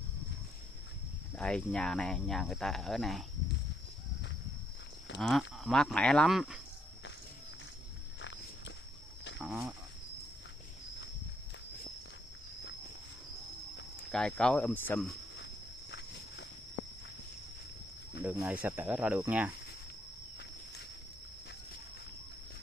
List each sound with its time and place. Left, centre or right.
1.3 s cricket: centre
5.2 s cricket: centre
9.4 s speech: centre
14.1 s cricket: centre
18.2 s speech: centre